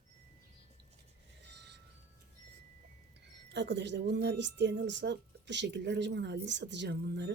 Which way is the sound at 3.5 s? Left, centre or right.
Right.